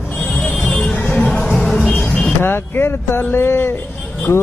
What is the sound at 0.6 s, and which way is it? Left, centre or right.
Music, centre.